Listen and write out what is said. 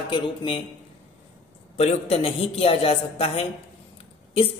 के रूप में प्रयुक्त नहीं किया जा सकता है। इस।